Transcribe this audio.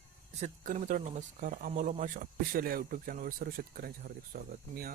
शेतकरी मित्रांनो नमस्कार. अमोल माश ऑफिशियल या यूट्यूब चॅनलवर सर्व शेतकऱ्यांचे हार्दिक स्वागत. मी.